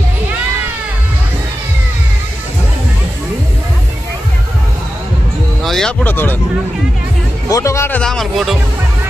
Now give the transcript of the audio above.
या पुढं थोडं फोटो काढायचा आम्हाला फोटो.